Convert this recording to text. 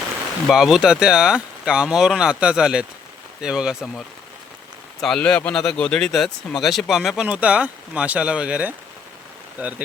बाबू तात्या कामावरून आताच आलेत, ते बघा समोर. चाललोय आपण आता गोदडीतच. मगाशी पाम्या पण होता माशाला वगैरे, तर ते.